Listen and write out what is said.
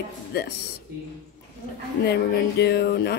This. And then we're going to do not.